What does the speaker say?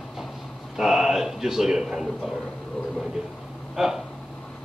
Just look at a pound of butter. I'll remind you. Oh.